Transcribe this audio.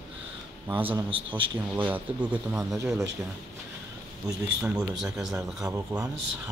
Manzilimiz Toshkent viloyati Bo'ka tumanida joylashgan. O'zbekiston bo'ylab zakazlarni qabul qilamiz.